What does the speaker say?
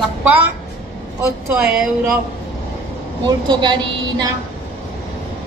Qua 8 euro, molto carina.